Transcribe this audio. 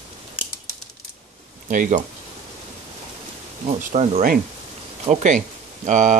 There you go. Oh, it's starting to rain. Okay.